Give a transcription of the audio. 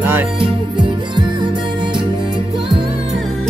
Đây.